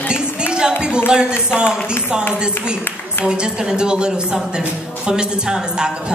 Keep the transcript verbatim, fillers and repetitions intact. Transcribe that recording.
These, these young people learned this song, these songs this week. So we're just gonna do a little something for Mister Thomas a cappella.